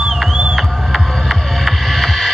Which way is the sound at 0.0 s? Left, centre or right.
Centre.